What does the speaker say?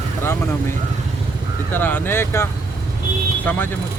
ರಾಮನವಮಿ, ಈ ಥರ ಅನೇಕ ಸಮಾಜಮುಖಿ.